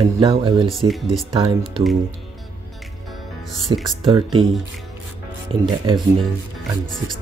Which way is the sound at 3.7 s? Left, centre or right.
Centre.